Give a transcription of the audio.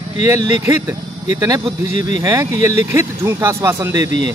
कि ये लिखित, इतने बुद्धिजीवी हैं कि ये लिखित झूठा आश्वासन दे दिए।